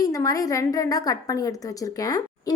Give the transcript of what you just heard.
இந்த மாதிரி ரெண்டு ரெண்டாக கட் பண்ணி எடுத்து வச்சுருக்கேன்.